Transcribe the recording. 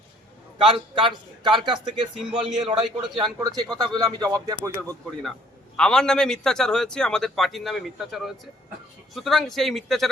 কার কার কার কাছ থেকে সিম্বল নিয়ে লড়াই করেছে, হ্যান করেছে, এই কথা বলে আমি জবাব দেওয়ার প্রয়োজন বোধ করি না। আমার নামে মিথ্যাচার হয়েছে, আমাদের পার্টির নামে মিথ্যাচার হয়েছে, সুতরাং সেই মিথ্যাচার।